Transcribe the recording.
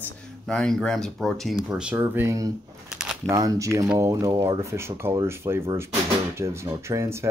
9 grams of protein per serving, non-GMO, no artificial colors, flavors, preservatives, no trans fats.